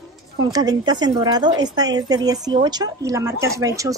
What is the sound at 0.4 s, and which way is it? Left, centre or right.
A woman's voice, centre.